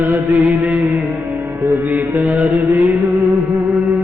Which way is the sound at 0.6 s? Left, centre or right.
Right.